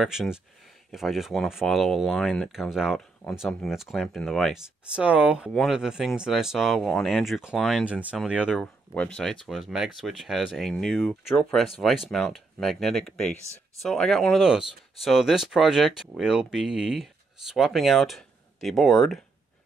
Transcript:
Directions if I just want to follow a line that comes out on something that's clamped in the vise. So one of the things that I saw on Andrew Klein's and some of the other websites was Magswitch has a new drill press vise mount magnetic base. So I got one of those. So this project will be swapping out the board.